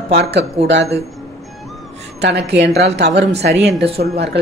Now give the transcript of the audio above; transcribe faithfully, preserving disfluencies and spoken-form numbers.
பார்க்கக்கூடாது. தனக்கு என்றால் தவறும் சரி என்று சொல்வார்கள்.